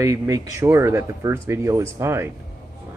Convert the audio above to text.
Make sure that the first video is fine?